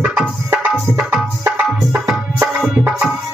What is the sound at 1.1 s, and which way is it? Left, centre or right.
Tabla, right.